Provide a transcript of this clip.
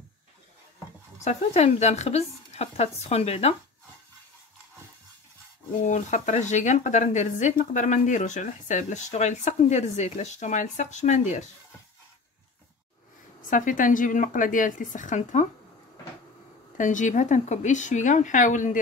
صافي تنبدا نخبز، نحطها تسخن بعدا، والخطره الجاية نقدر ندير الزيت نقدر ما نديروش على حساب، لا شفتو غيلصق ندير الزيت، لا شفتو ما يلصقش ما نديرش. صافي تنجيب المقله ديالتي سخنتها، تنجيبها تنكب شوية ونحاول ندير.